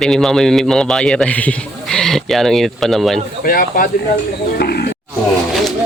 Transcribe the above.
May mga buyer ay. Yan ang init pa naman. Kaya pa din na.